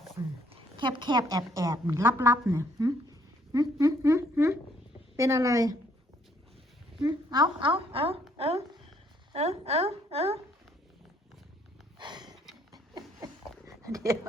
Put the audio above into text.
แคบแคบแอบแอบลับลับๆเนี่ยหึหึหึหึหึเป็นอะไรหึเอาเอาเอาเอาเอาเอาเอา เดี๋ยว